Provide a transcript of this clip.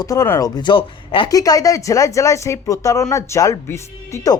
প্রতারণার অভিযোগ। একই কায়দায় জেলায় জেলায় সেই প্রতারণার জাল বিস্তৃত।